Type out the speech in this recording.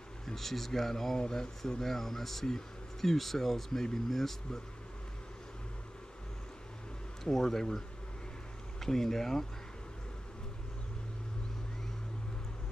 And she's got all that filled out. I see a few cells maybe missed, but or they were cleaned out.